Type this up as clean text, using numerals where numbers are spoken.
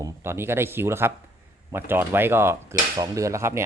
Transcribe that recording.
ตอนนี้ก็ได้คิวแล้วครับ มาจอดไว้ก็เกือบ 2 เดือนแล้วครับเนี่ย